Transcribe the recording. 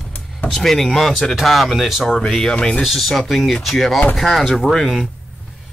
Spending months at a time in this RV. I mean, this is something that you have all kinds of room.